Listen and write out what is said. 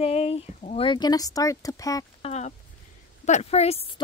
Today we're gonna start to pack up, but first